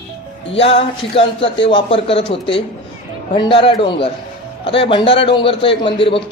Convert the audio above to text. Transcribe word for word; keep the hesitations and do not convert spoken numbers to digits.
या ठिकाणचा ते वापर करत होते. भंडारा डोंगर. आता या भंडारा डोंगरचं एक मंदिर बघतो.